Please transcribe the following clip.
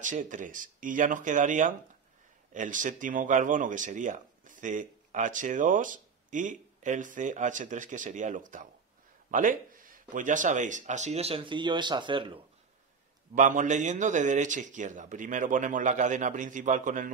CH3. Y ya nos quedarían el séptimo carbono, que sería CH2, y el CH3, que sería el octavo. ¿Vale? Pues ya sabéis, así de sencillo es hacerlo. Vamos leyendo de derecha a izquierda. Primero ponemos la cadena principal con el